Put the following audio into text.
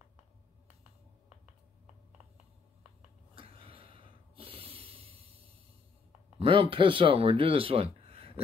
I'm gonna piss over. Do this one.